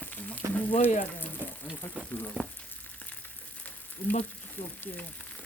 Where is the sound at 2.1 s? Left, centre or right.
Left.